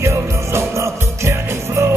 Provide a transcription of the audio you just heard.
On the canyon floor.